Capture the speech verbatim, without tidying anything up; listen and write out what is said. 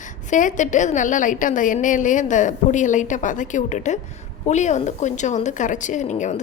சேர்த்துட்டு அது நல்லா லைட்டாக அந்த எண்ணெயிலேயே அந்த பொடியை லைட்டாக வதக்கி விட்டுட்டு புளியை வந்து கொஞ்சம் வந்து கரைச்சி நீங்கள் வந்து.